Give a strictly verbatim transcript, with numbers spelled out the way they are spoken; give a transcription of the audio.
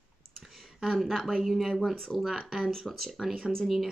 Um, that way you know once all that um, sponsorship money comes in, you know.